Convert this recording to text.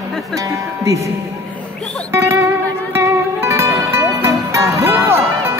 Dice. ¡Ajúa!